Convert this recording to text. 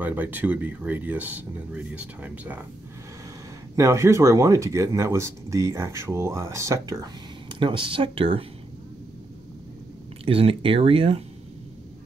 Divided by 2 would be radius, and then radius times that. Now here's where I wanted to get, and that was the actual sector. Now a sector is an area.